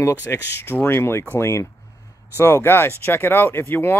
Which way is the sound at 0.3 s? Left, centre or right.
Left.